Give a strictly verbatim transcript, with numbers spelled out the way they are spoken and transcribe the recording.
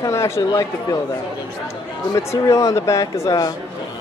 Kinda actually like the feel of that. The material on the back is uh,